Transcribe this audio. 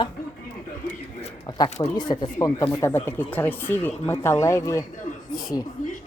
Отак повісити з понтом у тебе такі красиві металеві ці.